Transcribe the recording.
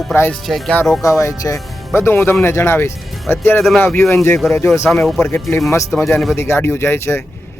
Price છે, ક્યાં રોકાવાય છે, બધું હું તમને જણાવીશ. અત્યારે તમે આ વ્યૂ એન્જોય કરો. જો સામે ઉપર કેટલી મસ્ત મજાની બધી ગાડીઓ જાય છે.